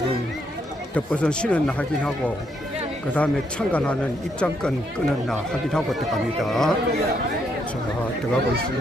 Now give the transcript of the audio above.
덮어서 신었나 확인하고 그 다음에 참관하는 입장권 끊었나 확인하고 들어갑니다. 자, 들어가고 있습니다.